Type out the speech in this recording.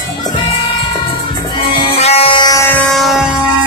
(no speech)